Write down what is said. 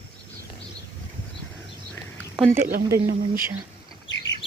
Konti lang din naman siya.